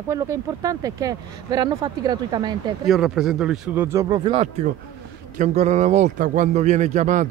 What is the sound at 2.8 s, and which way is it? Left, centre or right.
A man's voice, centre.